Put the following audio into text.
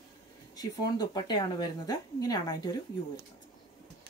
Chiffon ദുപ്പട്ടയാണ് വരുന്നത്. ഇങ്ങനെയാണ് അതിന്റെ ഒരു വ്യൂ വരുന്നത്.